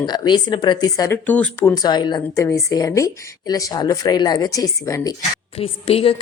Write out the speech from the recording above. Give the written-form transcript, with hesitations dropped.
వేసిన ప్రతిసారి 2 spoons oil అంతే వేసేయండి. ఇలా షాలో ఫ్రై లాగా చేసివ్వండి. క్రిస్పీగా.